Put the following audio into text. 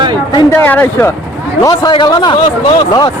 তিনটায় 250। লস হয়ে গেল না? লস।